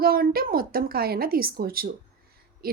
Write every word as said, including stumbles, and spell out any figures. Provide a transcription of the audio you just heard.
ఉంటే మొత్తం కాయన తీసుకోవచ్చు.